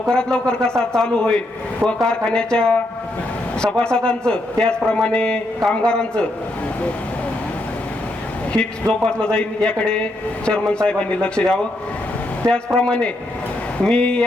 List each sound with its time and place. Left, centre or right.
0.1 s a man's voice: centre
8.5 s a man's voice: centre